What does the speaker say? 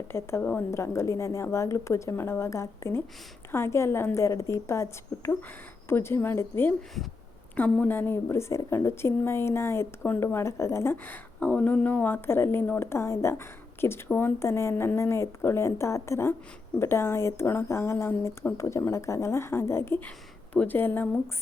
ಅಥವಾ ಒಂದು ರಂಗೋಲಿ ನಾನು ಯಾವಾಗಲೂ ಪೂಜೆ ಮಾಡೋವಾಗ ಹಾಕ್ತೀನಿ. ಹಾಗೆ ಅಲ್ಲ ಒಂದೆರಡು ದೀಪ ಹಚ್ಬಿಟ್ಟು ಪೂಜೆ ಮಾಡಿದ್ವಿ. ಅಮ್ಮು ನಾನು ಇಬ್ಬರು ಸೇರಿಕೊಂಡು. ಚಿನ್ಮಯಿನ ಎತ್ಕೊಂಡು ಮಾಡೋಕ್ಕಾಗಲ್ಲ, ಅವನೂ ವಾಕರಲ್ಲಿ ನೋಡ್ತಾ ಇದ್ದ, ಕಿರ್ಚ್ಕೊತಾನೆ ನನ್ನನ್ನು ಎತ್ಕೊಳ್ಳಿ ಅಂತ ಆ ಥರ. ಬಟ್ ಎತ್ಕೊಳಕ್ಕಾಗಲ್ಲ, ಅವ್ನ ಎತ್ಕೊಂಡು ಪೂಜೆ ಮಾಡೋಕ್ಕಾಗಲ್ಲ. ಹಾಗಾಗಿ ಪೂಜೆ ಎಲ್ಲ ಮುಗಿಸಿ.